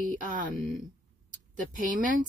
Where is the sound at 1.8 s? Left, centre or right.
Right.